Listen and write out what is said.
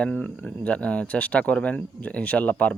চেষ্টা করবেন, ইনশাল্লাহ পারবেন।